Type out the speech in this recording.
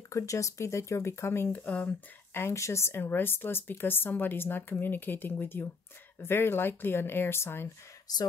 It could just be that you're becoming anxious and restless because somebody's not communicating with you. Very likely an air sign. So